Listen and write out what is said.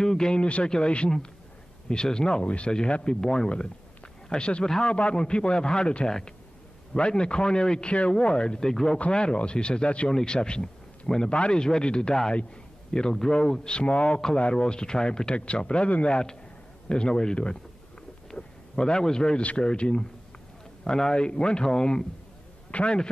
Gain new circulation? He says, no. He says, you have to be born with it. I says, but how about when people have heart attack? Right in the coronary care ward, they grow collaterals. He says, that's the only exception. When the body is ready to die, it'll grow small collaterals to try and protect itself. But other than that, there's no way to do it. Well, that was very discouraging. And I went home trying to